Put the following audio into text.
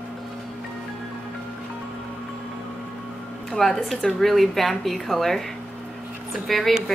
Wow, this is a really vampy color. It's a very,